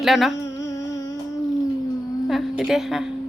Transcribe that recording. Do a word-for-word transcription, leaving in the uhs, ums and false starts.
แล้วเนาะ ฮะพี่เต้ฮะ